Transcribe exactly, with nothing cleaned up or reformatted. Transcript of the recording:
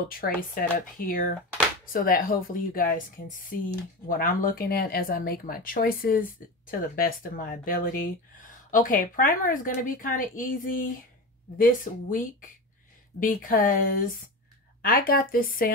Tray set up here so that hopefully you guys can see what I'm looking at as I make my choices to the best of my ability. Okay, primer is gonna be kinda easy this week because I got this